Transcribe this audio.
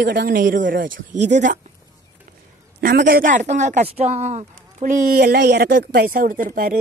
கடவங்க 20 ரூபா வச்சுக்கோ. இதுதான் நமக்கு எதுக்கு அடுத்தவங்க கஷ்டம். புளி எல்லாம் இறக்கறதுக்கு பைசா கொடுத்துருப்பாரு.